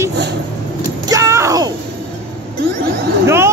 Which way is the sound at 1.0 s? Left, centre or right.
Centre.